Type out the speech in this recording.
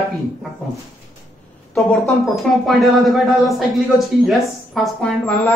ଆପଣ ତ ବର୍ତ୍ତମାନ ପ୍ରଥମ ପଏଣ୍ଟ ହେଲା, ଦେଖ, ଏଟା ହେଲା ସାଇକ୍ଲିକ ଅଛି। Yes, first point ମାନଲା।